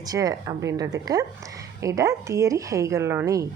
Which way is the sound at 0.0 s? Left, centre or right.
Centre.